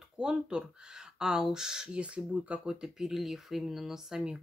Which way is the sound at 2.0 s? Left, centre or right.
Right.